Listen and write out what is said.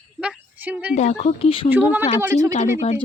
বাহ সুন্দর। দেখো কি সুন্দর প্রাচীন কারুকার্য।